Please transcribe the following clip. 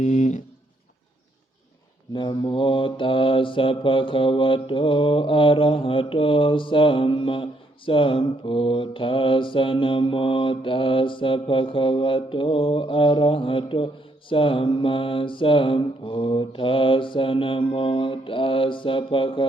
Namo tassa bhagavato arahato sammāsambuddhassa. Namo tassa bhagavato arahato sammāsambuddhassa. Namo tassa